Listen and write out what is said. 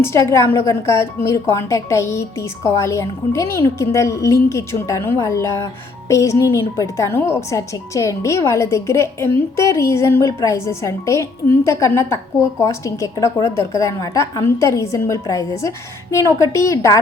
ఇన్స్టాగ్రామ్లో కనుక మీరు కాంటాక్ట్ అయ్యి తీసుకోవాలి అనుకుంటే నేను కింద లింక్ ఇచ్చి ఉంటాను, వాళ్ళ పేజ్ని నేను పెడతాను, ఒకసారి చెక్ చేయండి. వాళ్ళ దగ్గర ఎంత రీజనబుల్ ప్రైజెస్ అంటే ఇంతకన్నా తక్కువ కాస్ట్ ఇంకెక్కడ కూడా దొరకదనమాట, అంత రీజనబుల్ ప్రైజెస్. నేను ఒకటి డార్క్